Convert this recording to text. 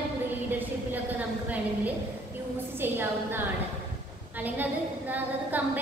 ലീഡർഷിപ്പിലൊക്കെ നമുക്ക് വേണമെങ്കിൽ യൂസ് ചെയ്യാവുന്നതാണ്. അല്ലെങ്കിൽ അത് കമ്പയർ.